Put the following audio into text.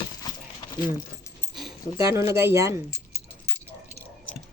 Magkano na gayan?